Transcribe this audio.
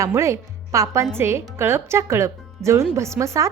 त्यामुळे पापांचे कळपच्या कळप जळून भस्मसात.